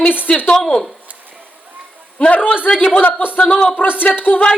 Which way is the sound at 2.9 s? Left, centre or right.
Left.